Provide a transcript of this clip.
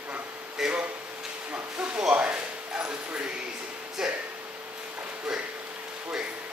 Come on, table. Come on. Good boy. That was pretty easy. Sit. Quick. Quick.